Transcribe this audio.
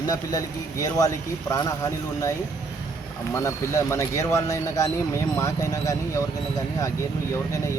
చిన్న పిల్లలకి గేర్ వాళ్ళకి ప్రాణహానిలు ఉన్నాయి. మన గేర్ వాళ్ళనైనా కానీ, మేము మాకైనా కానీ, ఎవరికైనా కానీ ఆ గేర్లు ఎవరికైనా.